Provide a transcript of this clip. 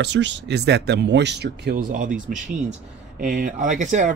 Is that the moisture kills all these machines. And like I said,